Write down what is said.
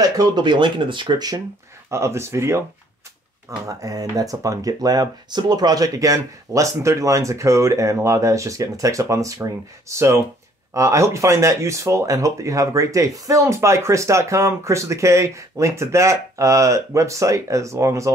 That code, there'll be a link in the description of this video. And that's up on GitLab. Simple project, again, less than 30 lines of code, and a lot of that is just getting the text up on the screen. So I hope you find that useful and hope that you have a great day. filmsbykris.com, Kris with a K, link to that website, as long as